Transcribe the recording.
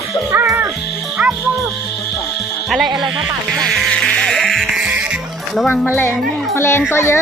อะไรอะไรเข้าปากหรือเปล่า ระวังแมลงแมลงก็เยอะ